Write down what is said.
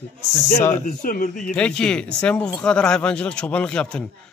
Devleti sömürdü, yedi. Peki sen bu kadar hayvancılık, çobanlık yaptın.